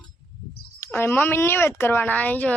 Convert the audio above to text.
અને મમ્મી નિવેદ કરવાના. અહીં જો.